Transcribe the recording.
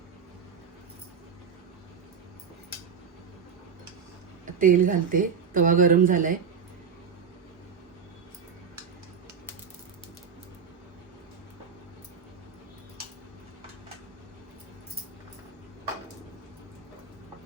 तेल घालते, तवा गरम झालाय.